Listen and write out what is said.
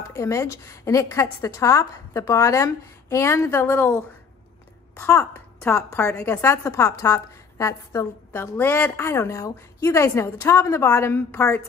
Image, and it cuts the top, the bottom, and the little pop top part. I guess that's the pop top. That's the lid. I don't know. You guys know the top and the bottom parts.